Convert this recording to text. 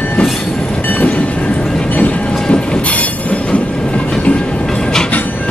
(no speech)